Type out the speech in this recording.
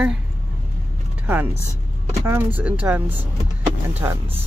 Tons, tons and tons and tons.